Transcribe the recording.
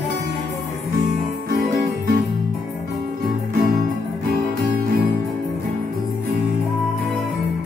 (no speech)